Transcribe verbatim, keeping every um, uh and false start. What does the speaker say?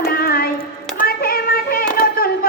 নাই। মাঠে মাঠে নতুন।